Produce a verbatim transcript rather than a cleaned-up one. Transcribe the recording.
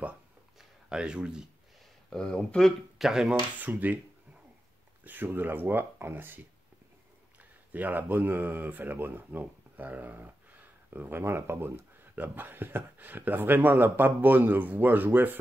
Pas? Allez, je vous le dis. Euh, on peut carrément souder sur de la voie en acier. C'est-à-dire la bonne, euh, enfin la bonne, non, la, euh, vraiment la pas bonne. La, la, vraiment la pas bonne voie Jouef.